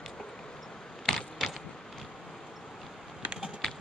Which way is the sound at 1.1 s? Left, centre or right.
Centre.